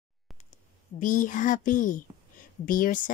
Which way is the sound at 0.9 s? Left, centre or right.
Left.